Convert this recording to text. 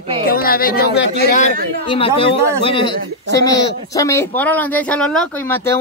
Que una vez yo fui a tirar y maté un, bueno, se me disparó la andencia a los locos y maté.